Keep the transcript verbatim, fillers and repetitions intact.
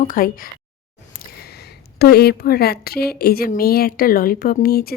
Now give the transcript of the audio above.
খাই। তো এরপর রাত্রে এই যে মেয়ে একটা ললিপপ নিয়েছে।